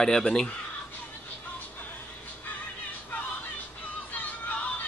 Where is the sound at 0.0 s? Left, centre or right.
Centre.